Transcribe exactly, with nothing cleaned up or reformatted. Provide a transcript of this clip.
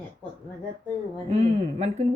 เนี่ยกดมันก็ตื้อมา อืม มันขึ้น